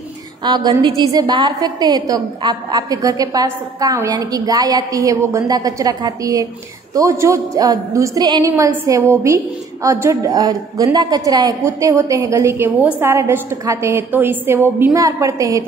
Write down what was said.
गंदी चीज़ें बाहर फेंकते हैं तो आपके घर के पास काव यानी कि गाय आती है, वो गंदा कचरा खाती है। तो जो दूसरे एनिमल्स है वो भी जो गंदा कचरा है, कुत्ते होते हैं गली के, वो सारा डस्ट खाते हैं, तो इससे वो बीमार पड़ते हैं।